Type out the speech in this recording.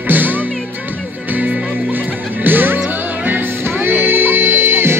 Tommy is the next one.